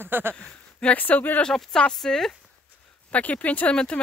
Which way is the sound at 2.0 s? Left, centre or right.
Centre.